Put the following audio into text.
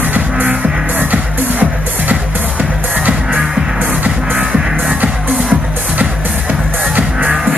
(no speech)